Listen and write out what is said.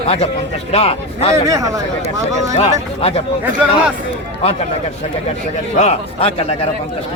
আগে 50 টাকা, আগে 50 টাকা, আগে 50 টাকা, 1150।